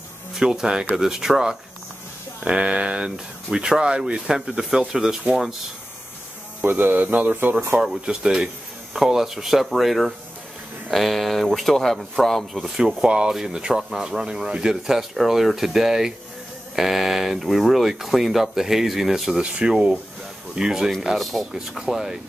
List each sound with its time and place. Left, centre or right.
0.3 s speech: centre
2.4 s a sound: right
3.4 s speech: centre
6.6 s speech: right
7.8 s speech: centre
12.6 s speech: centre
19.4 s a sound: centre
20.5 s speech: centre
21.2 s speech: centre
21.5 s speech: centre